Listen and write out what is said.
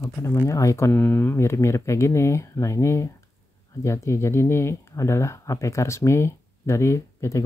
Apa namanya, icon mirip-mirip kayak gini. Nah, ini hati-hati. Jadi ini adalah APK resmi dari PT.